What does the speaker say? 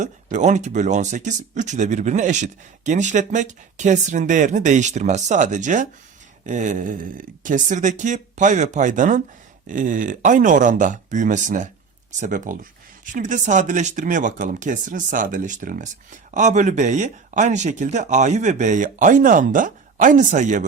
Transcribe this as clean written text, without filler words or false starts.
Ve 12 bölü 18 üçü de birbirine eşit. Genişletmek kesrin değerini değiştirmez. Sadece kesirdeki pay ve paydanın aynı oranda büyümesine sebep olur. Şimdi bir de sadeleştirmeye bakalım. Kesrin sadeleştirilmesi. A bölü B'yi aynı şekilde A'yı ve B'yi aynı anda aynı sayıya